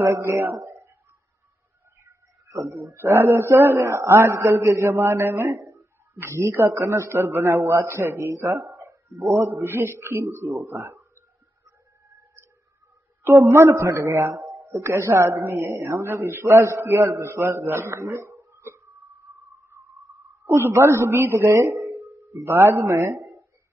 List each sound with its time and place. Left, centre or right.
0.0 s a man's voice: right
2.0 s a man's voice: right
5.6 s a sound: right
6.2 s a man's voice: right
13.2 s a man's voice: right
14.7 s a man's voice: right
18.5 s a sound: right
20.4 s a man's voice: right